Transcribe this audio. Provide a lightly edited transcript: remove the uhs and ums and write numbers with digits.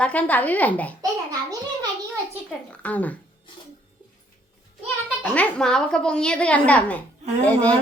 ഇളക്കാൻ തവി വേണ്ടേ? ആണോ അമ്മേ? മാവൊക്കെ പൊങ്ങിയത് കണ്ട അമ്മേ?